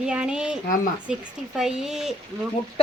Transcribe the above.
பிரியாணி. ஆமாம். 65. முட்டை.